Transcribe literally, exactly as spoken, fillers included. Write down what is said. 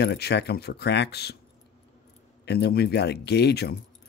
Gonna check them for cracks, and then we've got to gauge them.